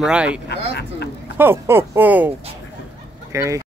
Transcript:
Right. Have to. Ho, ho, ho. Okay.